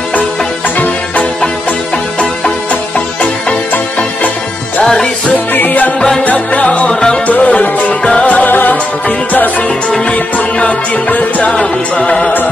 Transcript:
Dari sekian banyaknya orang bercinta, cinta sembunyi pun makin bertambah.